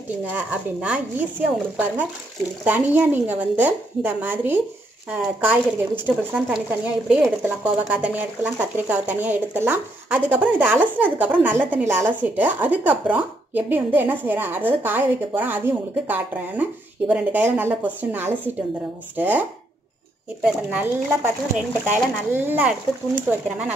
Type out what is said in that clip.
அப்படின்னா ஈஸியாக உங்களுக்கு பாருங்கள், இது தனியாக நீங்கள் வந்து இந்த மாதிரி காய்கறிகள் வெஜிடபிள்ஸ்லாம் தனித்தனியாக இப்படியே எடுத்துடலாம். கோவக்காய் தனியாக எடுத்துடலாம், கத்திரிக்காய் தனியாக எடுத்துடலாம். அதுக்கப்புறம் இதை அலசினதுக்கப்புறம் நல்ல தண்ணியில் அலசிட்டு அதுக்கப்புறம் எப்படி வந்து என்ன செய்கிறேன், அதாவது காய வைக்க போகிறேன், அதையும் உங்களுக்கு காட்டுறேன்னு. இப்போ ரெண்டு கையில் நல்லா ஃபஸ்ட்டு நான் அலசிட்டு வந்துடுறேன். ஃபஸ்ட்டு இப்போ இதை நல்லா பார்த்தீங்கன்னா ரெண்டு கையில் நல்லா எடுத்து துணி துவைக்கிற மாதிரி.